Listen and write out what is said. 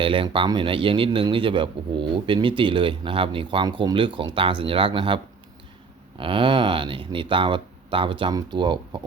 แรงปั๊มเห็นไหมเอียงนิดนึงนี่จะแบบโอ้โหเป็นมิติเลยนะครับ นี่ความคมลึกของตาสัญลักษณ์นะครับ นี่ตาประจำตัวพระ